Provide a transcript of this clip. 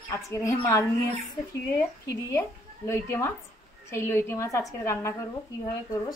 আজকের এই মাছ নিয়ে এসছে ফিরিয়ে লইটে মাছ। সেই লইটে মাছ আজকে রান্না করব, কিভাবে করব।